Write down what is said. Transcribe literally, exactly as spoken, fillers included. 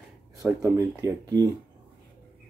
Exactamente aquí.